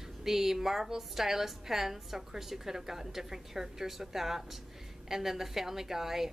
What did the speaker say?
The Marvel Stylus pen, so of course you could have gotten different characters with that. And then the Family Guy.